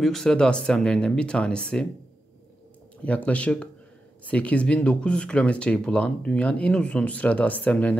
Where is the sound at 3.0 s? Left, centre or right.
Centre.